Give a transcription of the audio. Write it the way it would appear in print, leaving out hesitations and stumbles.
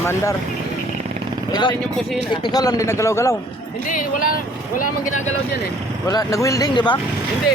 Mandar. Wala rin yung kusina. Ikaw lang din nagalaw-galaw. Hindi, wala mang ginagalaw dyan eh. Wala, nag-welding, di ba? Hindi.